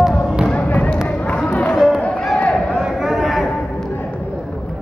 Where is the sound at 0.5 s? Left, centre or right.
Left.